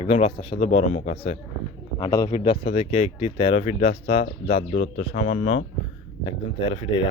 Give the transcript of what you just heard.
একদম রাস্তার সাথে বড় মুখ আছে। 18 ফিট রাস্তা থেকে একটি 13 ফিট রাস্তা, যার দূরত্ব সামান্য, একদম 13 ফিট এই।